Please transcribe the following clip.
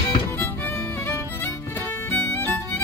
(no speech)